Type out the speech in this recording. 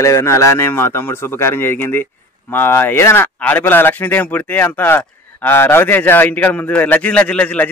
అలానే మా తమ్ముడు శుభకార్యం జరిగింది. మా ఏదైనా ఆడపిల్ల లక్ష్మీదేవి పుడితే అంత రవితేజ ఇంటికాడ ముందు లచ్చి లచ్చి లచ్చి లచ్చి.